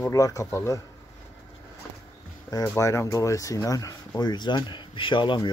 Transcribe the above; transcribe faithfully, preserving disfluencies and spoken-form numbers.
Buralar kapalı. Ee, bayram dolayısıyla o yüzden bir şey alamıyorum.